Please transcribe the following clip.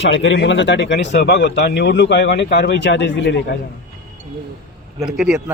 शाळकरी मुलांचा त्या ठिकाणी सहभाग होता. निवडणूक आयोगाने कारवाईचे आदेश दिलेले, काय सांगा? गडकरी आहेत ना.